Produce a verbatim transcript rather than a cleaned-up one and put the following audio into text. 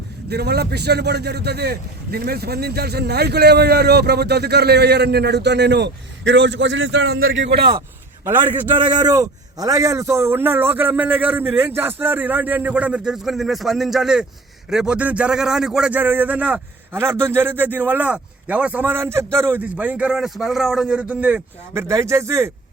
దీనివల్ల ఫిష్ చనిపోవడం జరుగుతుంది. దీని మీద స్పందించాల్సిన నాయకులు ఏమయ్యారు, ప్రభుత్వ అధికారులు ఏమయ్యారని నేను అడుగుతాను. నేను ఈ రోజు క్వశ్చన్ ఇస్తాను అందరికీ కూడా. మల్లాడి కృష్ణారావు గారు, అలాగే సో- ఉన్న లోకల్ ఎమ్మెల్యే గారు, మీరు ఏం చేస్తున్నారు? ఇలాంటివన్నీ కూడా మీరు తెలుసుకుని దీని మీద స్పందించాలి. రేపొద్దున జరగరాని కూడా జర ఏదైనా అనర్థం జరిగితే దీనివల్ల ఎవరు సమాధానం చెప్తారు? ఇది భయంకరమైన స్మెల్ రావడం జరుగుతుంది. మీరు దయచేసి.